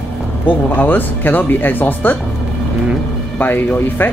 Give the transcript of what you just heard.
Both of ours cannot be exhausted by your effect.